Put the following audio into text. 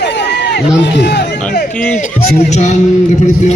Nanki. Nanki. Songchan referee.